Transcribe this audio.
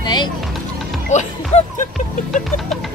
Nej.